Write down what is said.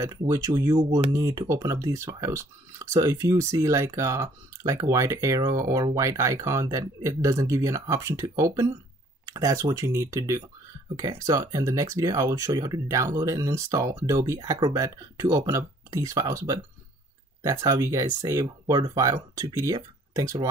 Which you will need to open up these files. So if you see like a white arrow or white icon that it doesn't give you an option to open, that's what you need to do. Okay, so in the next video I will show you how to download and install Adobe Acrobat to open up these files. But that's how you guys save Word file to PDF. Thanks for watching.